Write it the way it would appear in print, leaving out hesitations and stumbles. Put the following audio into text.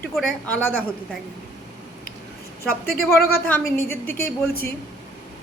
করে আলাদা হতে থাকে। সবথেকে বড় কথা, আমি নিজের দিকেই বলছি।